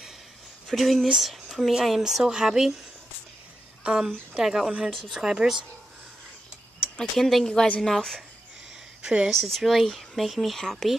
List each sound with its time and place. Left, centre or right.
0.7 s speech: centre
4.4 s speech: centre
7.0 s speech: centre
9.0 s speech: centre
9.3 s speech: centre